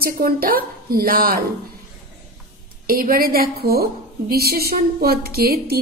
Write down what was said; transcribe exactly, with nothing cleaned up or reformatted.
কোনটা? লাল। এইবারে দেখো, বিশেষণ পদকে।